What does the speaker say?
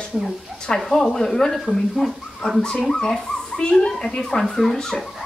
Skulle trække hår ud af ørerne på min hund, og den tænkte, hvad filen er det for en følelse?